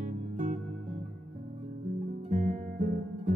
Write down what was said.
(no speech)